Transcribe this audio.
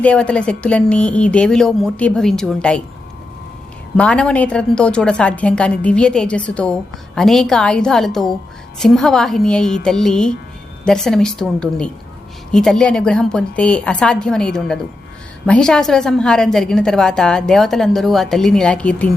దేవతల శక్తులన్నీ ఈ దేవిలో మూర్తీభవించి ఉంటాయి. మానవ నేత్రంతో చూడ సాధ్యం కాని దివ్య తేజస్సుతో అనేక ఆయుధాలతో సింహవాహిని అయి ఈ తల్లి దర్శనమిస్తూ ఉంటుంది. ఈ తల్లి అనుగ్రహం పొందితే అసాధ్యమనేది ఉండదు. మహిషాసుర సంహారం జరిగిన తర్వాత దేవతలందరూ ఆ తల్లిని ఇలా కీర్తించారు.